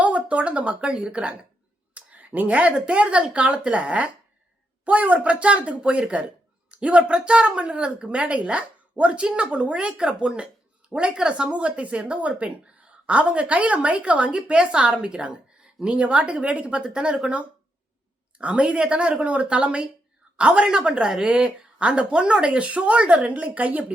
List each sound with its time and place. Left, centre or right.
0.0 s a sound: right
1.0 s speech: right
18.3 s speech: right
21.1 s speech: centre
21.8 s speech: right